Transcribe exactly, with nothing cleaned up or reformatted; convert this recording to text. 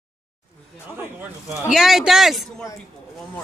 I don't think it works with five. Yeah, it does. Two more people. One more.